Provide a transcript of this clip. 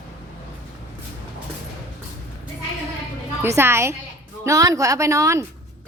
อยู่ไส นอน ข่อยเอาไปนอน